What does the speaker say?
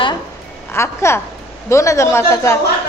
अख्खा 2000 मार्काचा.